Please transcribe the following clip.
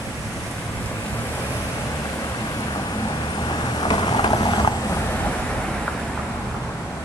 (no speech)